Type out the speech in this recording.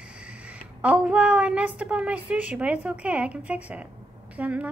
Oh wow, I messed up on my sushi, but it's okay. I can fix it. I'm not.